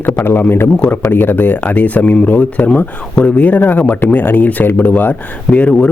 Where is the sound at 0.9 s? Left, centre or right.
Left.